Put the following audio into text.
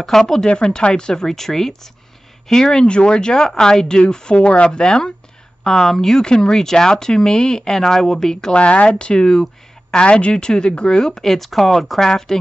Couple different types of retreats. Here in Georgia, I do 4 of them. You can reach out to me and I will be glad to add you to the group. It's called Crafting.